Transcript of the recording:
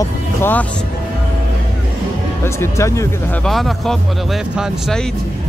Class. Let's continue. We've got the Havana Club on the left hand side.